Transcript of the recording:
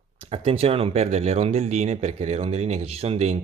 Attenzione a non perdere le rondelline, perché le rondelline che ci sono dentro